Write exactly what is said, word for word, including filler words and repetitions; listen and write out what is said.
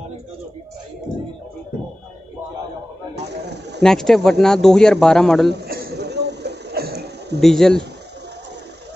Next है वरना दो हज़ार बारह मॉडल, डीजल।